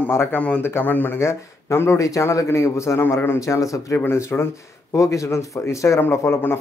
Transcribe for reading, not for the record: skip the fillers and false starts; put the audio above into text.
மறக்காமல் வந்து கமெண்ட் பண்ணுங்கள். நம்மளுடைய சேனலுக்கு நீங்கள் புதுசாக மறக்காம நம்ம சேனலை சப்ஸ்கிரைப் பண்ணுங்கள் students. Okay students, இன்ஸ்டாகிராமில் ஃபாலோ பண்ணால்.